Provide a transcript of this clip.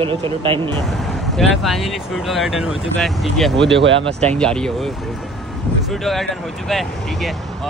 चलो चलो टाइम नहीं है। तो यार फाइनली शूट वगैरह डन हो चुका है, ठीक है। वो देखो यार मस्टैंग जा रही है, वो शूट वगैरह डन हो चुका है, ठीक है।